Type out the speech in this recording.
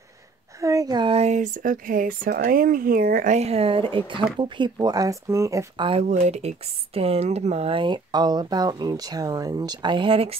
Hi guys. Okay, so I am here. I had a couple people ask me if I would extend my All About Me challenge. I had